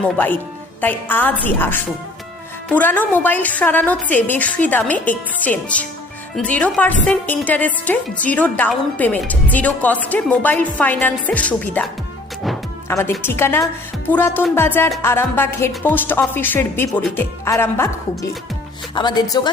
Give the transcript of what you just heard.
Mobile. তাই আজই আসুন। পুরানো মোবাইল সারানোর চেয়ে বেশি দামে এক্সচেঞ্জ, 0% ইন্টারেস্টে, zero down payment, zero কস্টে mobile ফাইন্যান্সের সুবিধা। আমাদের ঠিকানা পুরাতন বাজার, আরামবাগ হেড পোস্ট অফিসের বিপরীতে, আরামবাগ, হুগলি। আমাদের যোগাযোগ।